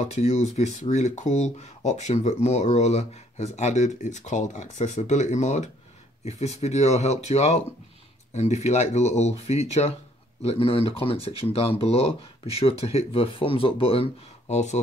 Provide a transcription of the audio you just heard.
To use this really cool option that Motorola has added. It's called accessibility mode. If this video helped you out and if you like the little feature, let me know in the comment section down below. Be sure to hit the thumbs up button. Also